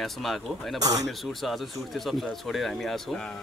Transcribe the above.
यहाँसम्म आएको होइन। भोलि मेरो सुट छ, आज सुट थियो, सब छोडेर हामी आएको छौँ।